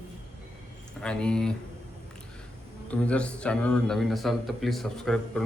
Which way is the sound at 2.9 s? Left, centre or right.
Centre.